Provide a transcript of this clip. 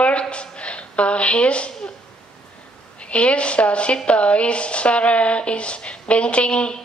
His sister is Sarah is painting.